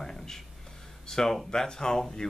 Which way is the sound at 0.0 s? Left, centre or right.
Centre.